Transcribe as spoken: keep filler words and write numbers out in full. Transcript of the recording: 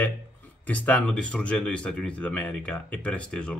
Che stanno distruggendo gli Stati Uniti d'America e per esteso.